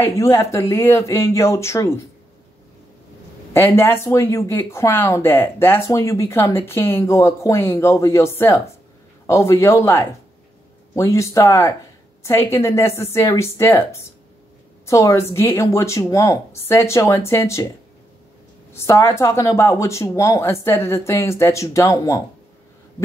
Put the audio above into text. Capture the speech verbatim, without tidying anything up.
You have to live in your truth. And that's when you get crowned at. That's when you become the king or a queen over yourself, over your life. When you start taking the necessary steps towards getting what you want. Set your intention. Start talking about what you want instead of the things that you don't want.